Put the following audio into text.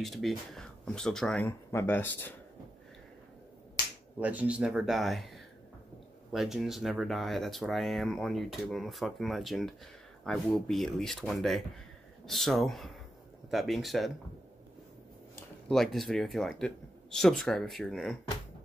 Used to be. I'm still trying my best. Legends never die. Legends never die. That's what I am on YouTube. I'm a fucking legend. I will be at least one day. So, with that being said, like this video if you liked it. Subscribe if you're new.